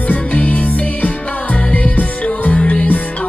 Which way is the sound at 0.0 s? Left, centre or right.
Left.